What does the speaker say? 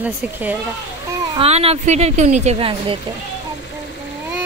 से खेल रहा। हाँ ना, फीडर क्यों नीचे फेंक देते हो?